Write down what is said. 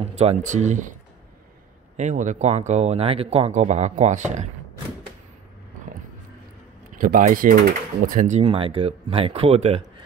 转机。哎，我的挂钩，我拿一个挂钩把它挂起来，就把一些我曾经买过的。